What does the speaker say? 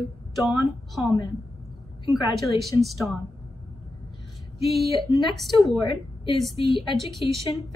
Dawn Hallman. Congratulations, Dawn. The next award is the Education